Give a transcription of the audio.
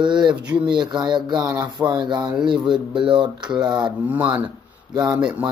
Left Jamaica and you gone a foreign and live with blood clad man. Gonna make man.